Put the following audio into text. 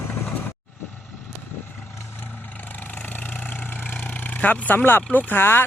ครับสำหรับลูกค้า